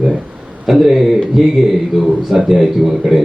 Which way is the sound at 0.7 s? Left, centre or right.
Centre.